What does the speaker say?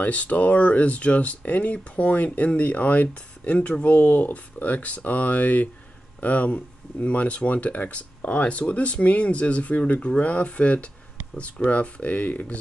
I star is just any point in the ith interval of xi minus 1 to xi. So what this means is if we were to graph it, let's graph a